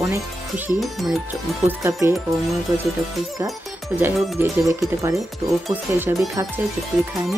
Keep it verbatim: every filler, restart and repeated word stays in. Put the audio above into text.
অনেক খুশি, মানে ফুচকা পেয়ে ও মনে করছে এটা ফুচকা। তো যাই হোক, যে যেভাবে খেতে পারে, তো ও ফুচকা হিসাবে খাচ্ছে, চটপটি খায়নি।